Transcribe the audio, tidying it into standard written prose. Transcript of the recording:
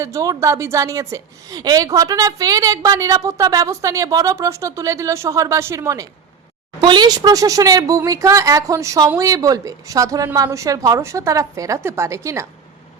জোর দাবি জানিয়েছে। এই ঘটনায় ফের একবার নিরাপত্তা ব্যবস্থা নিয়ে বড় প্রশ্ন তুলে দিল শহরবাসীর মনে। পুলিশ প্রশাসনের ভূমিকা এখন সময়ে বলবে, সাধারণ মানুষের ভরসা তারা ফেরাতে পারে কিনা।